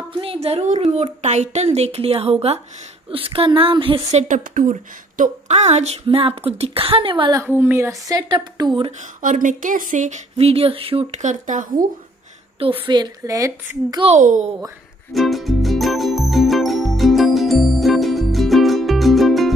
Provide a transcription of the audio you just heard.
आपने ज़रूर वो टाइटल देख लिया होगा, उसका नाम है सेटअप टूर। तो आज मैं आपको दिखाने वाला हूँ मेरा सेटअप टूर और मैं कैसे वीडियो शूट करता हूँ। तो फिर let's go.